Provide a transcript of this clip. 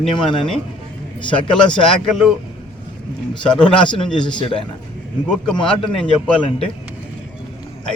పుణ్యమానని సకల శాఖలు సర్వనాశనం చేసేసాడు ఆయన. ఇంకొక మాట నేను చెప్పాలంటే,